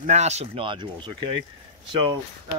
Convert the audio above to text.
Massive nodules, okay? So